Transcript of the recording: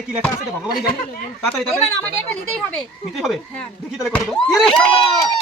কি লেখা আছে এটা ভগবানই জানে। তাড়াতাড়ি তাড়াতাড়ি। এবার আমাকে একটা নিতেই হবে। নিতেই হবে। হ্যাঁ। দেখি তাহলে কত। ইরে শালা!